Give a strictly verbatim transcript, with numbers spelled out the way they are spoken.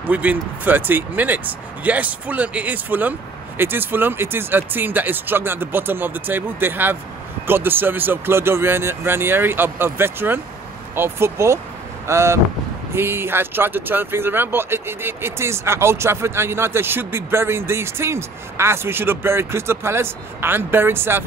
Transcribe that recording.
Within thirty minutes. Yes, Fulham, it is Fulham. It is Fulham. It is a team that is struggling at the bottom of the table. They have got the service of Claudio Ranieri, a, a veteran of football. Um, he has tried to turn things around, but it, it, it is at Old Trafford, and United should be burying these teams, as we should have buried Crystal Palace and buried Southampton.